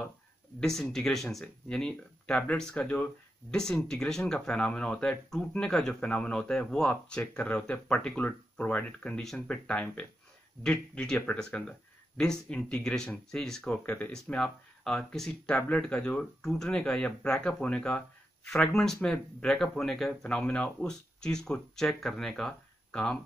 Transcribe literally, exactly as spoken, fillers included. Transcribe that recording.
Disintegration से, यानी tablets का जो डिसइंटीग्रेशन का फेनोमेना होता है, टूटने का जो फेनोमेना होता है, वो आप चेक कर रहे होते हैं particular provided condition पे, टाइम पे, D T apparatus के अंदर डिसइंटीग्रेशन से जिसको आप कहते हैं। इसमें आप आ, किसी टैबलेट का जो टूटने का या ब्रेकअप होने का, फ्रेगमेंट्स में ब्रेकअप होने का फिनोमिना, उस चीज़ को चेक करने का काम।